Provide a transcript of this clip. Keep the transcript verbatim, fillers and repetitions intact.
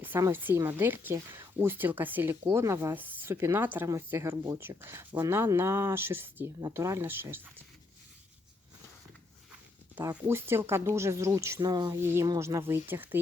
Саме в цій модельці устілка силіконова з супінатором, ось цей горбочок, вона на шерсті, натуральна шерсть. Так, устілка дуже зручно, її можна витягти.